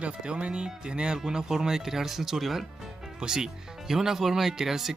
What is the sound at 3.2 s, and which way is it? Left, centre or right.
Speech, right.